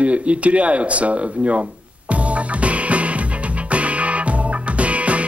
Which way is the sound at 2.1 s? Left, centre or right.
Right.